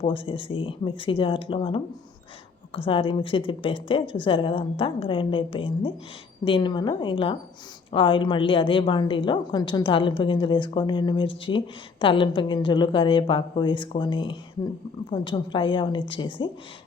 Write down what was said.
పోసేసి మిక్సీ జార్లో మనం ఒకసారి మిక్సీ తిప్పేస్తే చూసారు కదా, అంతా గ్రైండ్ అయిపోయింది. దీన్ని మనం ఇలా ఆయిల్ మళ్ళీ అదే బాండీలో కొంచెం తాలింపు గింజలు వేసుకొని, ఎండుమిర్చి, తాలింపు గింజలు, కరివేపాకు వేసుకొని కొంచెం ఫ్రై అవనిచ్చేసి.